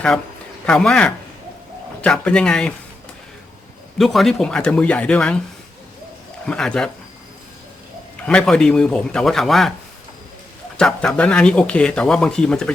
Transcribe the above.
ครับ ถามว่า จับเป็นยังไง ด้วยความที่ผมอาจจะมือใหญ่ด้วยมั้ง มันอาจจะ ไม่พอดีมือผม แต่ว่าถามว่า จับด้านหน้านี้โอเค แต่ว่าบางทีมันจะไป